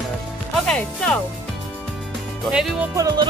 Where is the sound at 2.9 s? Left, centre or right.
Centre.